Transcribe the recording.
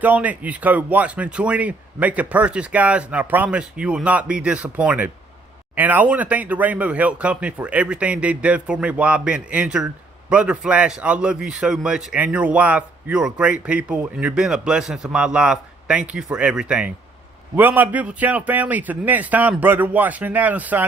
On it, use code Watchman20, make a purchase, guys, and I promise you will not be disappointed. And I want to thank the Rainbow Health Company for everything they did for me while I've been injured. Brother Flash, I love you so much, and your wife, you are great people, and you've been a blessing to my life. Thank you for everything. Well, my beautiful channel family, till next time, Brother Watchman Adams signing.